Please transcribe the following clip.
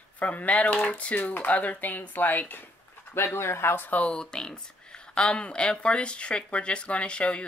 From metal to other things like regular household things. And for this trick, we're just going to show you